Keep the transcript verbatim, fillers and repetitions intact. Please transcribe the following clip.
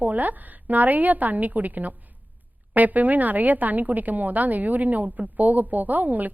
போல் நிறைய தண்ணி குடிக்கணும். எப்பயுமே நிறைய தண்ணி குடிக்கும் போது தான் அந்த யூரின் அவுட்புட் போக போக உங்களுக்கு.